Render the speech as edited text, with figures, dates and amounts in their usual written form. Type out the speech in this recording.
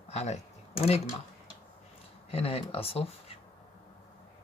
على 2، ونجمع. هنا هيبقى 0.